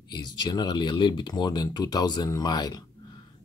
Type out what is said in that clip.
Is generally a little bit more than 2,000 miles.